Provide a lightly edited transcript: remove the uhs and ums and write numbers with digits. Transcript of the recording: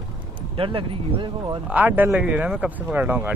डर लग रही है देखो बहुत। आज डर लग रही है ना, मैं कब से पकड़ रहा हूँ गाड़ी।